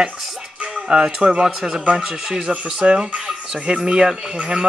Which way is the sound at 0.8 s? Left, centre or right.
Right.